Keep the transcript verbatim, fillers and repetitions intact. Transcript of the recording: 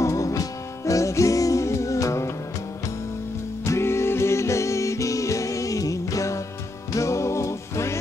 Again. Pretty lady ain't got no friend.